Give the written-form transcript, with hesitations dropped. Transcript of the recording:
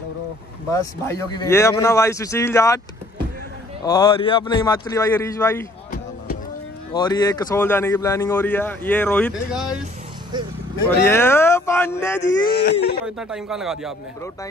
बस भाइयों की ये अपना भाई सुशील जाट और ये अपने हिमाचली भाई हरीश भाई, और ये कसोल जाने की प्लानिंग हो रही है। ये रोहित और ये पांडे जी। इतना टाइम कहाँ लगा दिया आपने?